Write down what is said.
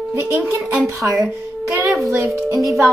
The Incan Empire could have lived in the